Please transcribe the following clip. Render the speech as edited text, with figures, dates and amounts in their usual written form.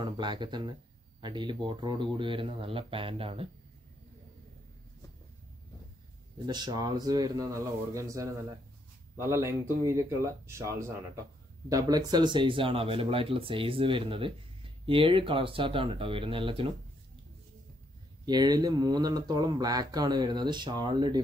ബ്ലാക്കിൽ തന്നെ അടിയിൽ ബോർഡറോട് കൂടി വരുന്ന നല്ല പാന്റാണ്. ഇതിന്റെ ഷാൾസ് വരുന്ന നല്ല ഓർഗൻസാണ്, നല്ല നല്ല ലെങ്ത്തും വീതിയൊക്കെ ഉള്ള ഷാൾസ് ആണ് കേട്ടോ. XXL size ആണ് അവൈലബിൾ ആയിട്ടുള്ള സൈസ് വരുന്നത്. 7 കളർ ചാർട്ടാണ് കേട്ടോ വരുന്നത് എല്ലാത്തിനും. 7-ൽ 3 എണ്ണത്തോളം ബ്ലാക്ക് ആണ് വരുന്നത്. ഷാളിൽ.